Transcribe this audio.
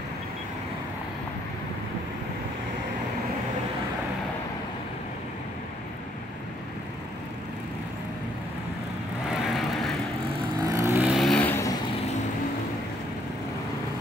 (no speech)